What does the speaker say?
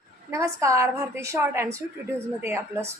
नमस्कार, Bharti short and sweet व्हिडिओजमध्ये आपलं.